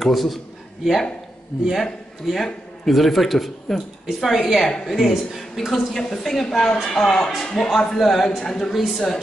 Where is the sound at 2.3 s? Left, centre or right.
Centre.